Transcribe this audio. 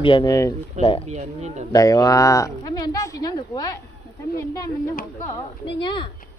Biên này đẩy qua.